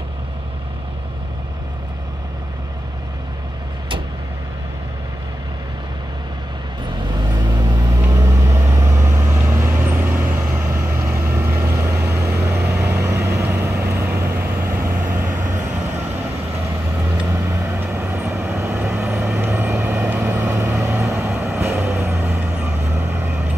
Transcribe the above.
(no speech)